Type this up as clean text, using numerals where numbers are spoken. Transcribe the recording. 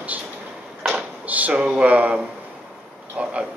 So I